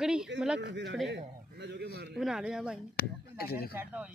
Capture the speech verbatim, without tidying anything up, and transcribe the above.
नहीं मतलब थोड़े बना ले भाई।